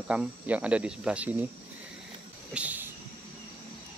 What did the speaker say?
Makam yang ada di sebelah sini.